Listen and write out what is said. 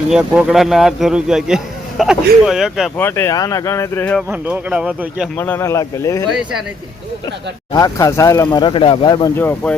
એક કોકડાના 800 રૂપિયા કે એક ફોટે આના ગણતરી છે, પણ રોકડા વધુ કે મને ના લાગતો લેવી. પૈસા નથી. આખા સાયલામાં રખડ્યા ભાઈબંધ જો કોઈ.